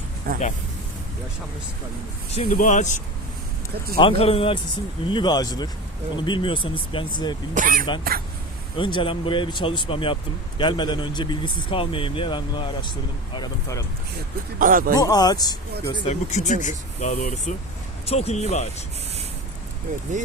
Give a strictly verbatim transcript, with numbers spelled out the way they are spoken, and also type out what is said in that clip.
Gel. Yaşanmışlık var yine. Şimdi bu ağaç Kaç yaşında? Ankara Üniversitesi'nin ünlü bir ağacıdır. Bunu bilmiyorsanız ben size bilmiş olayım. Ben önceden buraya bir çalışmam yaptım. Gelmeden önce bilgisiz kalmayayım diye ben bunu araştırdım, aradım, taradım. Evet, peki Bu Anlat bakayım. ağaç, bu ağaç göster. Bu nedir? Nedir? kütük daha doğrusu. Çok ünlü bir ağaç. Evet, ne?